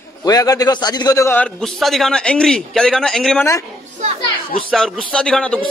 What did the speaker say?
वही अगर देखो साजिद को देखो, अगर गुस्सा दिखाना, एंग्री, क्या दिखाना, एंग्री माने गुस्सा, और गुस्सा दिखाना तो गुस्सा।